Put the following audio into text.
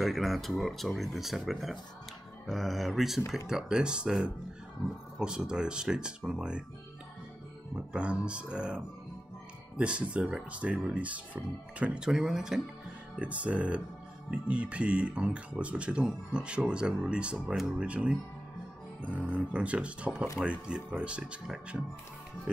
I can add to what's already been said about that. Recently picked up this, also Dire Straits is one of my bands. This is the Record Day release from 2021, I think. It's the EP Encores, which I'm not sure was ever released on vinyl originally. I'm going to just top up my Dire Straits collection.